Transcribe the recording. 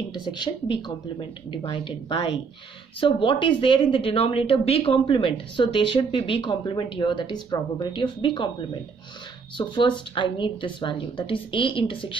Intersection B complement divided by. So what is there in the denominator? B complement. So there should be B complement here, that is probability of B complement. So first I need this value, that is A intersection.